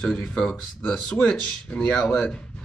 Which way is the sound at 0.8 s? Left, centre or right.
Centre.